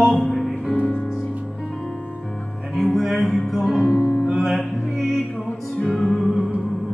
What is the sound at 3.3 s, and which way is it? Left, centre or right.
Music, centre.